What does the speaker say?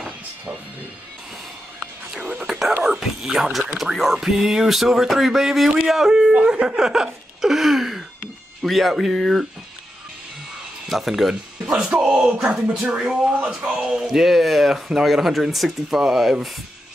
It's tough, dude. Dude, look at that RP, 103 RP, silver 3, baby, we out here. We out here. Nothing good. Let's go! Crafting material, let's go! Yeah, now I got 165.